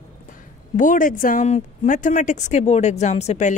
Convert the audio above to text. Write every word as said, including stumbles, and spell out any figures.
Board exam, mathematics के board exam से पहले।